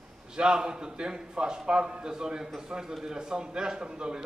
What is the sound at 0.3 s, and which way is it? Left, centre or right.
A man's voice, centre.